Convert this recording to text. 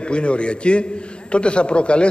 Που είναι οριακή, τότε θα προκαλέσει.